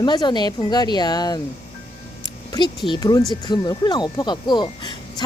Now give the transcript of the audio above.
얼마 전에 분갈이한 프리티 브론즈 금을 홀랑 엎어갖고.